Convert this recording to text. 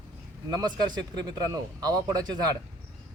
नमस्कार शेतकरी मित्रांनो, आवाकोडाचे झाड.